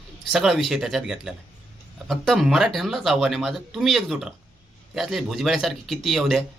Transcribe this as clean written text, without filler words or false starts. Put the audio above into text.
सगळा विषय त्याच्यात घेतलेला आहे. फक्त मराठ्यांनाच आव्हान आहे माझं, तुम्ही एकजूट राहा. त्यातले भुजबळ्यासारखे किती येऊ द्या.